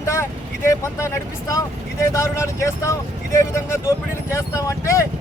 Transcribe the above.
ఇదే పంతా నడిపిస్తాం, ఇదే దారుణాలు చేస్తాం, ఇదే విధంగా దోపిడీలు చేస్తాం అంటే.